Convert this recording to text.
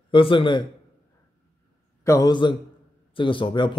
好耍呢，够好耍。这个手不要碰。